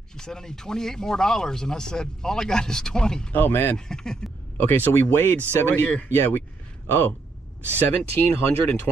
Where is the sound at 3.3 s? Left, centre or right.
Left.